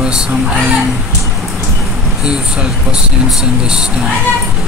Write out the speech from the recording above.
Sometime few questions in this time.